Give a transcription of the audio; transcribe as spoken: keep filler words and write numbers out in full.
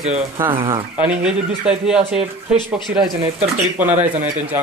हा हा आणि हे जे दिसत आहेत हे असे फ्रेश पक्षी राहायचे नाही, तरतरीतपणा राहायचा नाही त्यांच्या.